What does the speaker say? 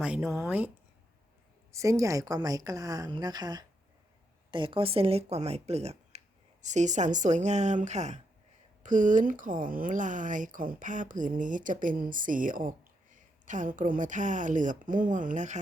ไหมน้อย เส้นใหญ่กว่าไหมกลางนะคะ แต่ก็เส้นเล็กกว่าไหมเปลือก สีสันสวยงามค่ะ พื้นของลายของผ้าผืนนี้จะเป็นสีออกทางกรมท่าเหลือบม่วงนะคะ